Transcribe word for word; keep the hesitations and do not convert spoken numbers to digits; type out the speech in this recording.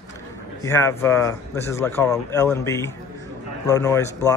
You have, uh, this is like called a L N B, low noise block.